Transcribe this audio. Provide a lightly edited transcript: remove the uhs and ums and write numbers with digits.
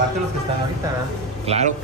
Aparte los que están ahorita, ¿verdad? Claro.